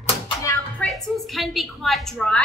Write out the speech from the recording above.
Now, pretzels can be quite dry.